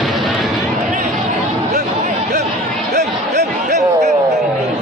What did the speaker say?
โอ้